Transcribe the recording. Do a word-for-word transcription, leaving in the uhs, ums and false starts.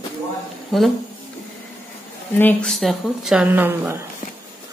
হলো। নেক্সট দেখো চার নাম্বার।